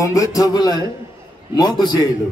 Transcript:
বম্বেত থৈ পেলাই মই গুচি আহিলো।